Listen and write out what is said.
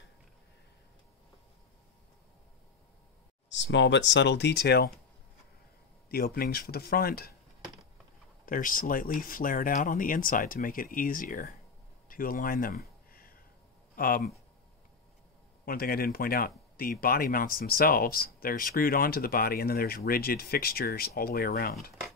Small but subtle detail. The openings for the front, they're slightly flared out on the inside to make it easier to align them. One thing I didn't point out, the body mounts themselves, they're screwed onto the body, and then there's rigid fixtures all the way around.